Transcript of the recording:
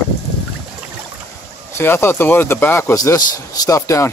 See, I thought the wood at the back was this stuff down